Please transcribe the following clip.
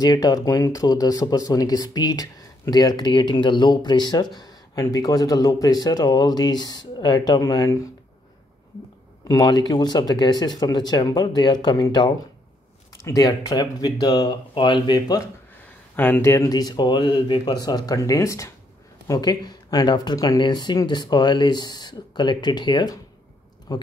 Jet are going through the supersonic speed, they are creating the low pressure, and because of the low pressure, all these atom and molecules of the gases from the chamber, they are coming down. They are trapped with the oil vapor, and then these oil vapors are condensed. Okay, and after condensing, this oil is collected here. Okay.